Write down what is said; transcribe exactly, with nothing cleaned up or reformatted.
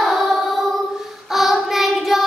Od.